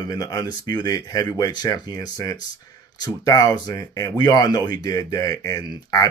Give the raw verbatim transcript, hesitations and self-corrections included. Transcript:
Been the undisputed heavyweight champion since two thousand, and we all know he did that. And I